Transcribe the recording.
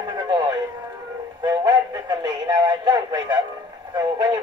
To the boys. So Wag said to me, now I shan't wait up, so when you